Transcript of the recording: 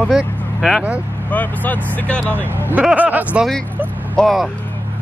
Vic? Yeah? You know? Bro, besides sticker, nothing. Besides nothing? Oh.